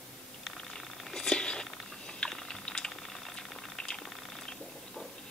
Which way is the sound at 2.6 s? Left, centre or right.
Left.